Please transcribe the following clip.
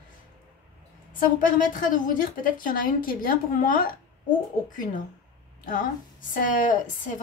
Ça vous permettra de vous dire peut-être qu'il y en a une qui est bien pour moi ou aucune. Hein? C'est